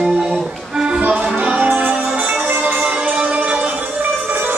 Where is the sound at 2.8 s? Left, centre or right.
Right.